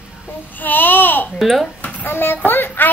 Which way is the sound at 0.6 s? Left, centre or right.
Left.